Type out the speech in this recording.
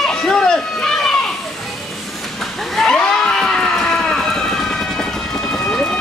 Shoot it! Yeah!